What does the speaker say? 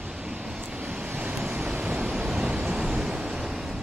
(no speech)